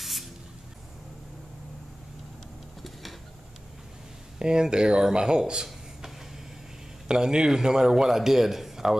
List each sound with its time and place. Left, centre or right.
0.0 s spray: centre
2.8 s a sound: centre
4.4 s speech: right
7.1 s a man's voice: centre